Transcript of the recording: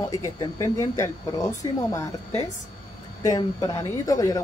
Y que estén pendientes al próximo martes, tempranito, que yo les